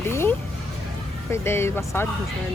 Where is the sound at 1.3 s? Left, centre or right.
Centre.